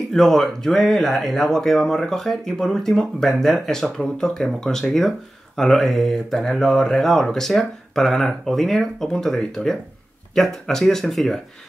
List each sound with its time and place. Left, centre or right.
0.1 s speech: centre